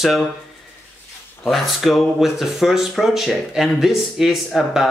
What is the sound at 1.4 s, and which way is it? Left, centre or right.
Speech, centre.